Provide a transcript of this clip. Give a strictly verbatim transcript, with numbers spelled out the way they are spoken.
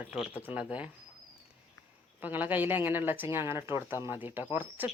ഇട്ട് കൊടുത്തിരിക്കണത്. അപ്പോൾ നിങ്ങളെ കയ്യിൽ എങ്ങനെയുള്ള വെച്ചെങ്കിൽ അങ്ങനെ ഇട്ട് കൊടുത്താൽ മതി കേട്ടോ. കുറച്ച്.